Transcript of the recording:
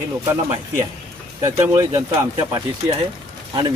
हे लोकांना माहिती आहे. त्याच्यामुळे जनता आमच्या पाठीशी आहे आणि.